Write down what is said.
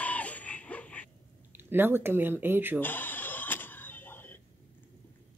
Now look at me, I'm Angel.